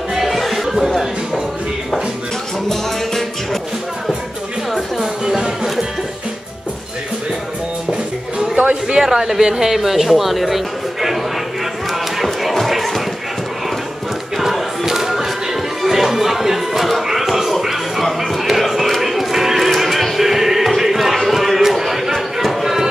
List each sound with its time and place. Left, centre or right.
0.1 s music: centre
4.7 s music: centre
8.4 s music: right
9.0 s speech: centre
11.9 s chop: centre
12.5 s a sound: centre
14.3 s music: centre